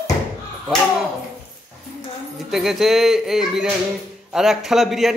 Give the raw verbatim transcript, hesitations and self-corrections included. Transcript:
হলো না, জিতে গেছে এই বিরিয়ানি। আর এক থালা বিরিয়ানি।